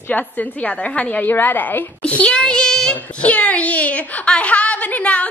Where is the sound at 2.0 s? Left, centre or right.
Left.